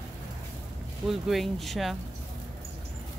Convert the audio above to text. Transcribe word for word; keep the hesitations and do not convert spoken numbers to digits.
Whole grain siya.